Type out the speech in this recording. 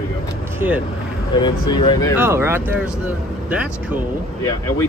You go. Kid. And then see right there. Oh, right there's the, that's cool. Yeah, and we